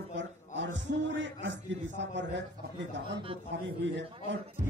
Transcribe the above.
पर और सूर्य अस्त की दिशा पर है, अपनी दामन को थामी हुई है और।